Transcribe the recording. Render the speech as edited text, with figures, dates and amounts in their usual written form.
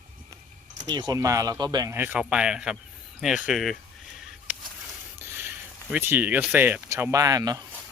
มีคนมาเราก็แบ่งให้เขาไปนะครับ เนี่ยคือ วิถีเกษตรชาวบ้านเนาะ